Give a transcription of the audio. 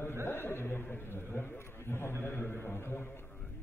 L'un des meilleurs patinateurs, du formidable opérateur.